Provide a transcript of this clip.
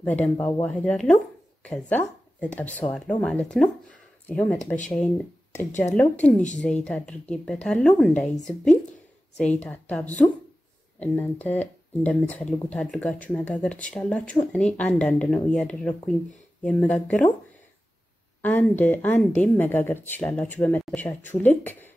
በደንብ አዋህዳለሁ። ከዛ እጠብሰዋለሁ ማለት ነው። ይኸው መጥበሻዬን ጥጃለሁ። ትንሽ ዘይት አድርጌበታለሁ እንዳይዝብኝ። ዘይት አታብዙ። እናንተ እንደምትፈልጉት አድርጋችሁ መጋገር ትችላላችሁ። እኔ አንዳንድ ነው እያደረግኩኝ የምጋግረው። አንዴም መጋገር ትችላላችሁ በመጥበሻችሁ ልክ።